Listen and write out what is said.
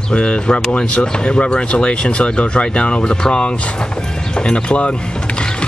with rubber insulation so it goes right down over the prongs and the plug.